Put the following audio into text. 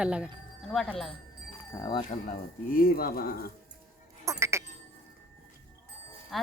लागा. आणि वाटायला लागा. काय वाटायला लावती बाबा.